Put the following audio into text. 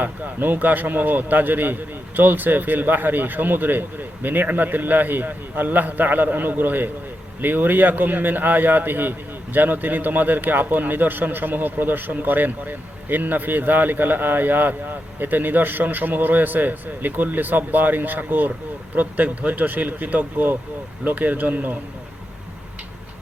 নৌকাসমূহ, তাজরি চলছে, ফিল বাহরি সমুদ্রে, বিনি'মাতিল্লাহি আল্লাহ তাআলার অনুগ্রহে, লিউরিয়াকুম মিন আয়াতিহি যেন তিনি তোমাদেরকে আপন নিদর্শন সমূহ প্রদর্শন করেন। ইন্না ফি যালিকা লাআয়াত এতে নিদর্শন সমূহ রয়েছে, লিকুল্লি সাব্বারিন শাকুর প্রত্যেক ধৈর্যশীল কৃতজ্ঞ লোকের জন্য।